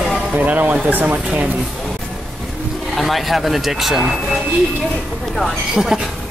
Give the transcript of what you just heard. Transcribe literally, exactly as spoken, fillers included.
Wait, I don't want this. I want candy. I might have an addiction. Oh my god. Oh my god.